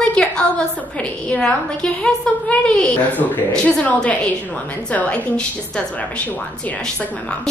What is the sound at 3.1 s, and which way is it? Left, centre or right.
Speech, left.